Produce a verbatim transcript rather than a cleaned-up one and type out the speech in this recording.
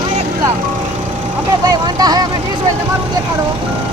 અમે ભાઈ વાંધા હે, અમે ડીશ હોય તમારું દેખાડો.